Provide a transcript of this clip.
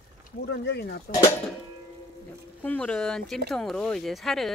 물은 여기 놔둬. 국물은 찜통으로 이제 살은.